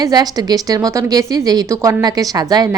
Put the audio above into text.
Just গেস্টের মতন গেছি, যেহেতু কন্যাকে সাজায় না।